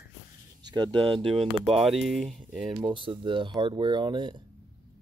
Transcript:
Just got done doing the body and most of the hardware on it.